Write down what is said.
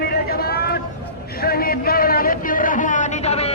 Jamaat Shahid Maulana Motiur Rahman Nizami.